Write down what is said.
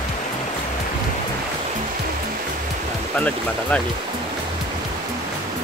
Nah, depan ada jembatan lagi.